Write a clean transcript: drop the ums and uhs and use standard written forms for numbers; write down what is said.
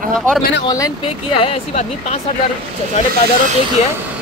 और मैंने ऑनलाइन पे किया है, ऐसी बात नहीं, 5-7 हज़ार, 5,500 पे किया है।